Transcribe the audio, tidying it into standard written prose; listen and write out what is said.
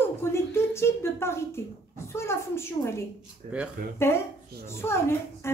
On connaît deux types de parité. Soit la fonction elle est paire, soit elle est